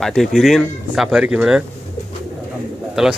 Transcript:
Pak Debirin, kabar gimana? Terus.